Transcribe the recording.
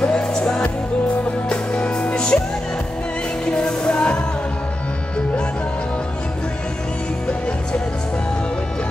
Bible. You shouldn't make you proud, but I know your pretty face gets slowing down.